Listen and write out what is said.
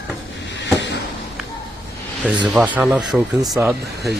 এই যে বাসালার শৌখিন চাঁদ, এই।